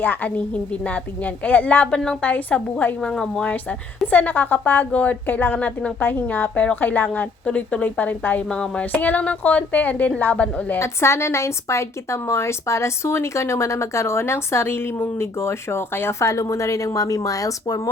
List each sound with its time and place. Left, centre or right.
0.0 s a woman's voice: left; by 3.4 s centre
3.4 s speech: left
5.5 s a woman's voice: left
8.4 s a woman's voice: centre
10.8 s a woman's voice: left